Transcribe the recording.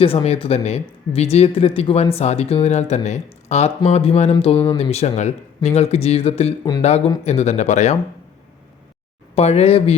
കൃത്യസമയത്തു തന്നെ വിജയത്തിലെത്തിക്കുവാൻ സാധിക്കുന്നതിനാൽ തന്നെ ആത്മാഭിമാനം തോന്നുന്ന നിമിഷങ്ങൾ നിങ്ങൾക്ക് ജീവിതത്തിൽ ഉണ്ടാകും എന്ന് തന്നെ പറയാം. പഴയ